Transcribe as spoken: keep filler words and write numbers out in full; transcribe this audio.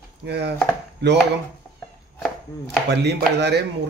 ഏ, ലോകം. പല്ലിയും പഴുതാരയും.